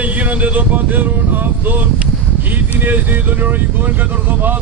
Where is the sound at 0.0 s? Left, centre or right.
Right.